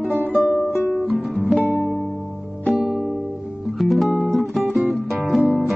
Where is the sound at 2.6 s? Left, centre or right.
Centre.